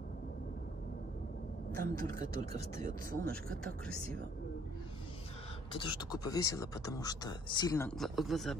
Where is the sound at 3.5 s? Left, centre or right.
Centre.